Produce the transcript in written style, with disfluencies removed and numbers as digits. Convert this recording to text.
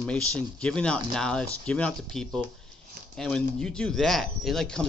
Information, giving out knowledge, giving out to people. And when you do that, it like comes.